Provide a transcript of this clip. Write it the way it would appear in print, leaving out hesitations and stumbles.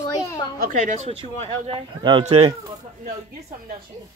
Okay, that's what you want, LJ? LJ? No, get something else you can.